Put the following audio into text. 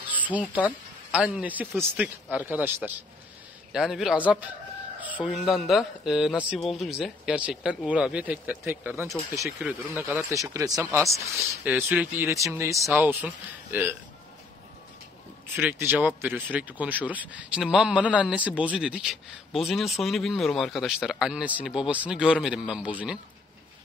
Sultan, annesi Fıstık arkadaşlar. Yani bir azap soyundan da nasip oldu bize. Gerçekten Uğur abiye tekrardan çok teşekkür ediyorum. Ne kadar teşekkür etsem az. Sürekli iletişimdeyiz sağ olsun. Sürekli cevap veriyor. Sürekli konuşuyoruz. Şimdi Mamba'nın annesi Bozi dedik. Bozi'nin soyunu bilmiyorum arkadaşlar. Annesini babasını görmedim ben Bozi'nin.